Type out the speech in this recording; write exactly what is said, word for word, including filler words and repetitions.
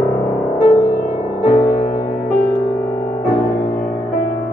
(no speech)